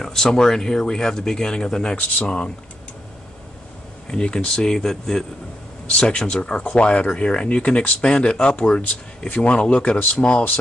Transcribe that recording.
Somewhere in here we have the beginning of the next song. And you can see that the sections are quieter here, and you can expand it upwards if you want to look at a small